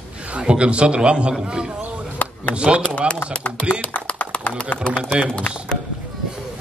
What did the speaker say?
Porque nosotros vamos a cumplir. Nosotros vamos a cumplir con lo que prometemos.